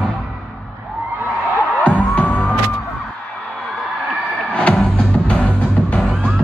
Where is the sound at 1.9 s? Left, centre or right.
Left.